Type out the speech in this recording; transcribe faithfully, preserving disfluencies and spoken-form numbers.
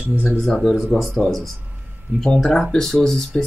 Realizadoras gostosas. Encontrar pessoas especiais.